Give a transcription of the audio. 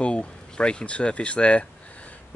Full braking surface there.